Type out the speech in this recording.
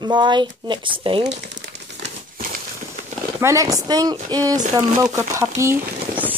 My next thing is the Mocha Puppy.